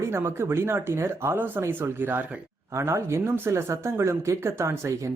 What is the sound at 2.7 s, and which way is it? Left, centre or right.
Speech, right.